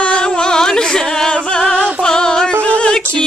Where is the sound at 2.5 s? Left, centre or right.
Left.